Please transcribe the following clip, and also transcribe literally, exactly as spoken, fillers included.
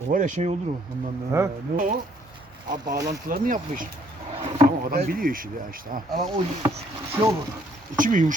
O var ya şey olur o ondan. Ha? Ne o? Abi bağlantılarını yapmış. Tamam adam biliyor işi ya işte ha. Ama o şey olur. İçi mi yumuşak?